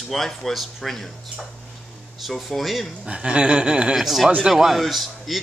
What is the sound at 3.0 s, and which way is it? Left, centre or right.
Speech, centre.